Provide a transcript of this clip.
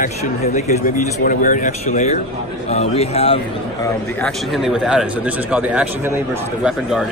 Action Henley, because maybe you just want to wear an extra layer. We have the Action Henley without it. So this is called the Action Henley versus the Weapon Guard.